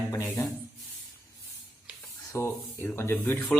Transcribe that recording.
பண்ணியிருக்கேன். ஸோ இது கொஞ்சம் பியூட்டிஃபுல்லாக.